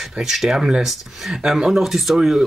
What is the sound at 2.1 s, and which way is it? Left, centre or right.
Speech, centre.